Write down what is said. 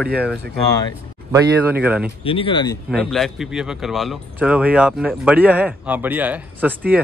बढ़िया है वैसे क्या। हाँ। भाई ये तो नहीं करानी। ये नहीं करानी? नहीं। ब्लैक PPF करवा लो। चलो भाई आपने बढ़िया है। हाँ बढ़िया है, सस्ती है।